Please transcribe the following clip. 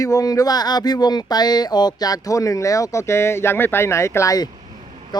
พี่วงหรือว่าอ้าวพี่วงไปออกจากโทนหนึ่งแล้วก็แกยังไม่ไปไหนไกล ก็